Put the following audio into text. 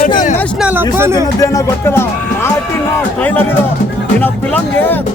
National. ಇಷ್ಟು ದಿನದ್ದೇನೋ ಗೊತ್ತಿಲ್ಲ, Martin trailer ಇದು. ಇನ್ನು ಫಿಲಮ್ಗೆ.